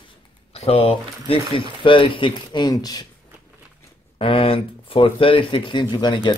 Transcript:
So this is 36 inch, and for 36 inch you're gonna get